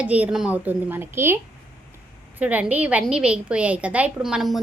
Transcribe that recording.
జీర్ణం అవుతుంది మనకి. చూడండి, ఇవన్నీ వేగిపోయాయి కదా. ఇప్పుడు మనం